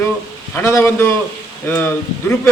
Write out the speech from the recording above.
ಹಣದ ಒಂದು ದುರುಪಯೋಗ.